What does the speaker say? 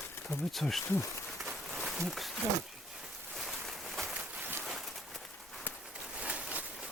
To by coś tu mógł strącić.